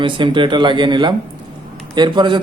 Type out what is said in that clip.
আমি সিম ট্রেটা লাগিয়ে নিলাম। এরপরে যদি